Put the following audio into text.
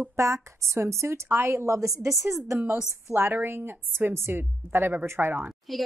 Back swimsuit. I love this. This is the most flattering swimsuit that I've ever tried on. Hey guys.